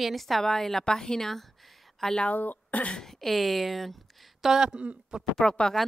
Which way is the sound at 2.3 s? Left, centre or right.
Left.